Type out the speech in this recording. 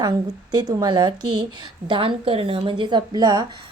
सांगते तुम्हाला की दान करणं म्हणजेच आपला.